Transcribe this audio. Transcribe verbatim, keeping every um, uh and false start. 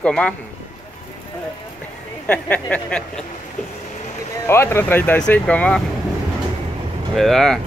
Más. Otro treinta y cinco más. ¿Verdad?